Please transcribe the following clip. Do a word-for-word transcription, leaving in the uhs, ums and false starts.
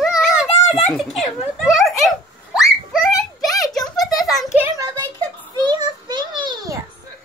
No, no, not the camera. We're in, we're in bed. Don't put this on camera. They could see the thingy.